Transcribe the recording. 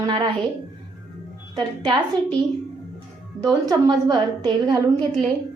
आहे. तर त्यासाठी 2 चम्मचभर तेल घालून घेतले.